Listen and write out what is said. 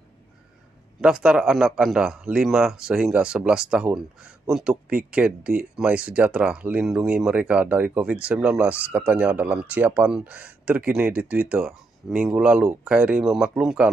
Daftar anak anda 5 sehingga 11 tahun untuk piket di MySejahtera, lindungi mereka dari COVID-19, katanya dalam ciapan terkini di Twitter. Minggu lalu, Khairy memaklumkan.